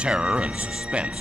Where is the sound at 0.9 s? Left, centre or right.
Right.